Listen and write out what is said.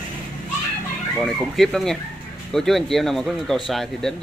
Bộ này khủng khiếp lắm nha. Cô chú anh chị em nào mà có nhu cầu xài thì đến.